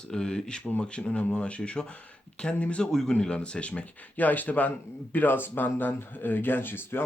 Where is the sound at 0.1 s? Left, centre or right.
Centre.